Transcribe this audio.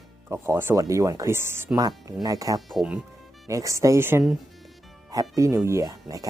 ก็ขอสวัสดีวันคริสต์มาสนะครับผม Next station Happy New Year นะครับ.